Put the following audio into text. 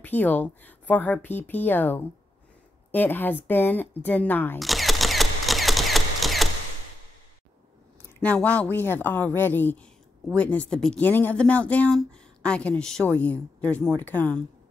Appeal for her PPO. It has been denied. Now, while we have already witnessed the beginning of the meltdown, I can assure you there's more to come.